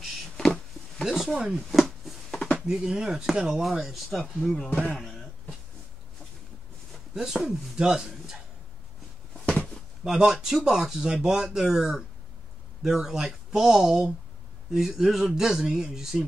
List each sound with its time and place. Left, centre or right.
1.0 s speech: centre
2.3 s a sound: centre
2.6 s speech: centre
7.2 s a man's voice: centre
10.0 s speech: centre